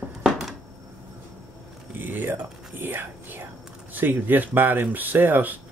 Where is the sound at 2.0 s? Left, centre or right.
Right.